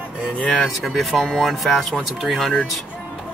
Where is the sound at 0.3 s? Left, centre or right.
Left.